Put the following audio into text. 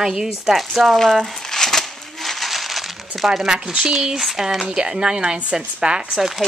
I used that dollar to buy the mac and cheese, and you get 99 cents back. So I paid